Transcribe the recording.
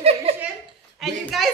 And you guys.